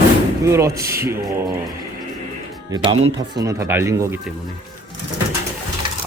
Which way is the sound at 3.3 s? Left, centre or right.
Centre.